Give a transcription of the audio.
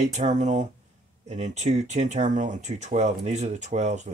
8 terminal, and then two 10 terminal and two 12. And these are the 12s.